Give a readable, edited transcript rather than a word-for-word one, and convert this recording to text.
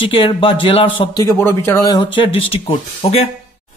বা জেলার সব থেকে বড় বিচারালয় হচ্ছে ডিস্ট্রিক্ট কোর্ট। ওকে।